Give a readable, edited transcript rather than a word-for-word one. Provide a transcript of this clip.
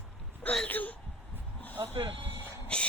Buldum. Aferin.